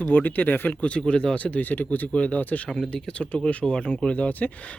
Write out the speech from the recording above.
বডিতে র্যাফেল কুচি করে দেওয়া আছে, দুই সাইডে কুচি করে দেওয়া আছে, সামনের দিকে ছোট্ট করে শো বাটন করে দেওয়া আছে।